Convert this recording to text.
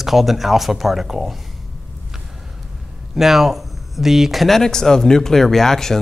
Called an alpha particle. Now, the kinetics of nuclear reactions